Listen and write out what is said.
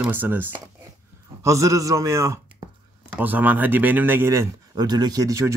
Mısınız? Hazırız Romeo. O zaman hadi benimle gelin. Ödülü kedi çocuk.